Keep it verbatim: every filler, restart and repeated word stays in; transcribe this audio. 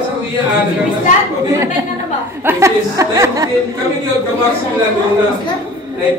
Sa iyaan, kami, which is nineteen, kami gyud kabax nila una.